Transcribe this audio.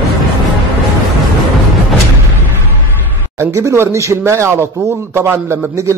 هنجيب الورنيش المائي على طول. طبعا لما بنيجي.